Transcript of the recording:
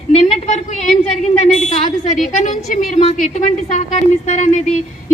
నిన్నటి వరకు ఏం జరిగింది అనేది కాదు సార్, ఇక నుంచి మీరు మాకు ఎటువంటి సహకారం ఇస్తారనేది.